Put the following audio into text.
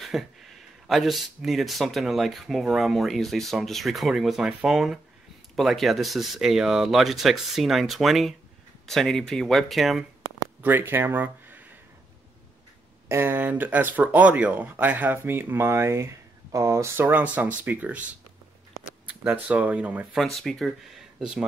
I just needed something to like move around more easily, so I'm just recording with my phone. But like, yeah, this is a Logitech C920 1080p webcam, great camera. And as for audio, I have me my surround sound speakers. That's you know, my front speaker. This is